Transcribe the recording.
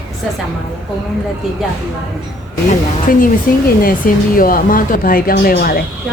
ဆက်ဆံပါတယ်အကုန်လုံးလည်းတင်ပြပေးပါတယ်။ Training မဆင်းခင်နဲ့ဆင်းပြီးတော့အမအတွက်ဘာပြောင်းလဲသွားလဲ။